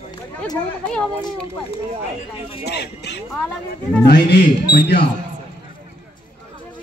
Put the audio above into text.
ये घूम गई हवा में ऊपर। 9-8 Punjab.